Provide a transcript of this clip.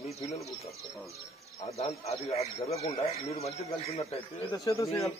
మీ పిల్లలు కూర్చోరు. అది జరగకుండా మీరు మంచిగా కలిసి ఉన్నట్టయితే.